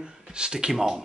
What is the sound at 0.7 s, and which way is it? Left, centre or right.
Speech, centre.